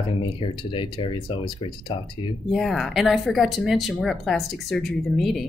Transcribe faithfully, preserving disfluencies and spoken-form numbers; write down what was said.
Having me here today, Terry. It's always great to talk to you. Yeah, and I forgot to mention we're at Plastic Surgery, the meeting.